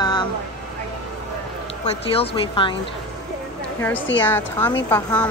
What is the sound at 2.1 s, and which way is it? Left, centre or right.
Speech, centre.